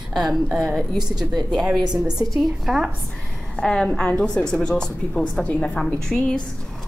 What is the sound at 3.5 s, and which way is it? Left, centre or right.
A woman's voice, centre.